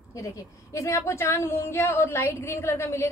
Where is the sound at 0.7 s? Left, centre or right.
Left.